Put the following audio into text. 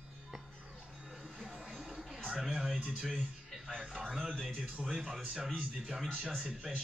Sa mère a été tuée. Arnold a été trouvé par le service des permis de chasse et de pêche.